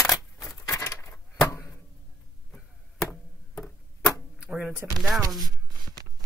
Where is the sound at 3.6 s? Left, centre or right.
Centre.